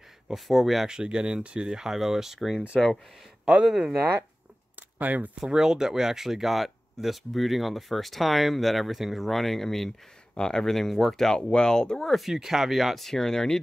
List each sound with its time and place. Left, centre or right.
0.5 s speech: centre
0.8 s speech: right; by 2.6 s centre
3.6 s speech: centre
4.7 s speech: right
5.4 s speech: centre
11.3 s speech: left
12.3 s speech: centre